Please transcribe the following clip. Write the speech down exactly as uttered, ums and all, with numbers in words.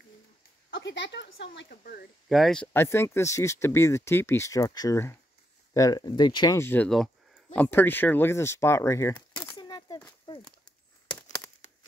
Okay, that don't sound like a bird. Guys, I think this used to be the teepee structure. That they changed it though. Listen. I'm pretty sure. Look at this spot right here. Listen at the bird.